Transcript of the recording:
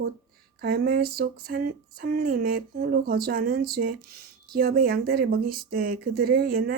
곧 갈멜 속 삼림에 홀로 거주하는 주의 기업의 양떼를 먹이시되 그들을 옛날.